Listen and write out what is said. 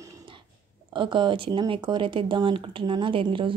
ఒక చిన్న make over అయితే ఇద్దాం అనుకుంటున్నాను. అది ఎన్ని రోజులు.